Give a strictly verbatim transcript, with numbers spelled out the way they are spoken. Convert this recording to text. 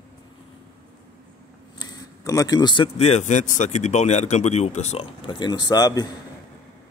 Estamos aqui no centro de eventos aqui de Balneário Camboriú, pessoal. Para quem não sabe.